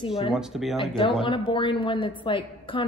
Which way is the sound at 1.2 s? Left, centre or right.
Centre.